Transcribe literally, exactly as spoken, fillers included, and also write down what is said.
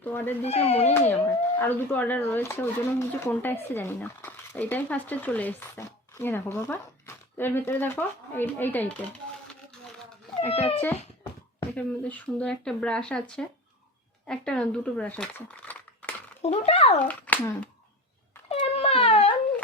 তো অর্ডার দিয়েছিলাম, মনেই নেই আমার। আরও দুটো অর্ডার রয়েছে, ওই জন্য কিছু কোনটা এসছে জানি না। তো এটাই ফার্স্টে চলে এসছে। এ দেখো বাবা, তো এর ভেতরে দেখো এই এই টাইপের একটা আছে, এটার মধ্যে সুন্দর একটা ব্রাশ আছে, একটা না দুটো ব্রাশ আছে। দুটো? হুম। মা।